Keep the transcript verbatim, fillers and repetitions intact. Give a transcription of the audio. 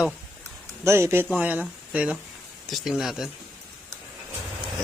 Day, ipit mo nga yan ah. Preno. Testing natin.